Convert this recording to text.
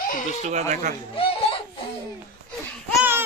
দুষ্টু দেখা।